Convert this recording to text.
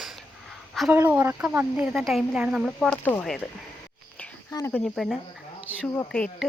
അവൾ ഉറക്കം വന്നിരുന്ന ടൈമിലാണ് നമ്മൾ പുറത്ത് പോയത്. അങ്ങനെ കുഞ്ഞിപ്പെണ്ണ് ഷൂ ഒക്കെ ഇട്ട്.